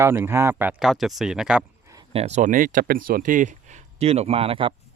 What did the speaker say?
915 8974 นะครับเนี่ยส่วนนี้จะเป็นส่วนที่ ยื่นออกมานะครับ